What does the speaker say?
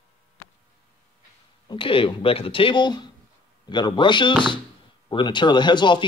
Okay, we're back at the table. We got our brushes. We're going to tear the heads off